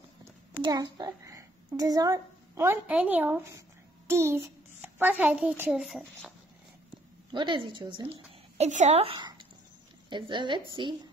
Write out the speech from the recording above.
Jasper does not want any of these. What has he chosen? What has he chosen? It's a... Let's see.